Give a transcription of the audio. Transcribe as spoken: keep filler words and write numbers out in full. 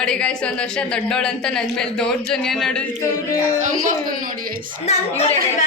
ನೋಡಿ ಗೈಸ್, ಒಂದ್ ವರ್ಷ ದೊಡ್ಡೋಳಂತ ನನ್ ಮೇಲೆ ದೌರ್ಜನ್ಯ ನಡೆಸ್ತವ್ರು. ನೋಡಿ ಗೈಸ್. ಇವ್ರೇ.